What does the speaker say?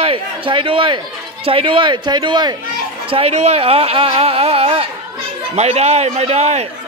ใช้ด้วย ใช้ด้วย ใช้ด้วย ใช้ด้วย ไม่ได้ ไม่ได้